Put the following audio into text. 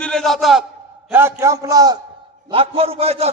दिले जातात. ह्या कॅम्पला लाखो रुपयाचा.